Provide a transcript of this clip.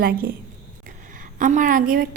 লাগে। আমার আগেও একটা।